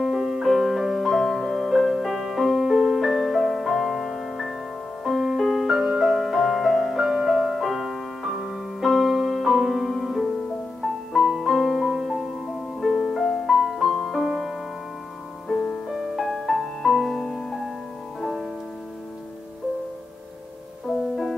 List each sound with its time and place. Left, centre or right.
0.0 s music: centre
12.8 s music: centre
13.1 s music: centre
15.4 s music: centre
15.9 s music: centre
21.0 s music: centre